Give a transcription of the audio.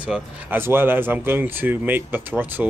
As well as I'm going to make the throttle.